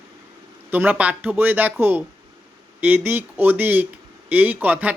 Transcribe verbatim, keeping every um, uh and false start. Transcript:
তোমরা পাঠ্য বইয়ে দেখো, এদিক ওদিক এই কথা।